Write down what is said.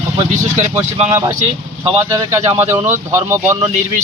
বিশেষ করে পশ্চিমবাংলাবাসী সবাদের কাছে আমাদের অনুরোধ, ধর্ম বর্ণ নির্বিশেষে।